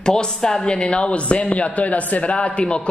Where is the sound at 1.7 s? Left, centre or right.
Left.